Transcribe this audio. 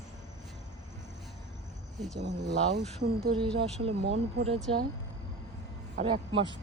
এই যেমন লাউ সুন্দরীরা আসলে মন ভরে যায়, আর এক মাস।